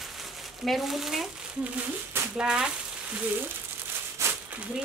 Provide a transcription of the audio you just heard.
Maroon में, black जी। Green.